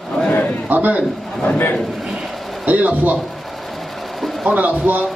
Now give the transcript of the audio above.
Amen. Amen. Ayez la foi. On a la foi.